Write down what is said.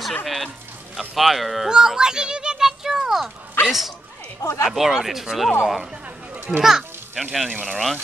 Also had a fire. Well, where did you get that jewel? This? I borrowed it for a little while. Huh. Don't tell anyone, all right?